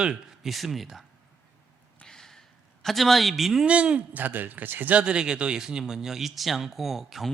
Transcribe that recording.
믿습니다. 하지만 이 믿는 자들, 그러니까 제자들에게도 예수님은요 잊지 않고.